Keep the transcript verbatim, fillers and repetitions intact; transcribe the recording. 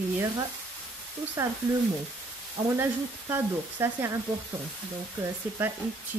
Tout simplement. On n'ajoute pas d'eau, ça c'est important. Donc euh, c'est pas utile.